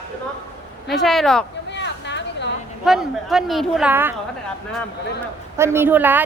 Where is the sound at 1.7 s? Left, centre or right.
Left.